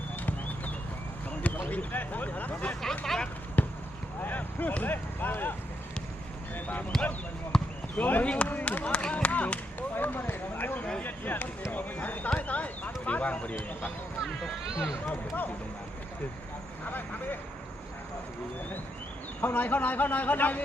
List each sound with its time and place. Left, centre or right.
1.4 s speech: left
3.0 s a sound: centre
3.6 s basketball bounce: left
4.2 s speech: left
6.9 s speech: centre
7.5 s basketball bounce: centre
7.9 s speech: left
11.7 s basketball bounce: left
12.3 s a sound: left
14.7 s speech: centre
19.4 s a man's voice: left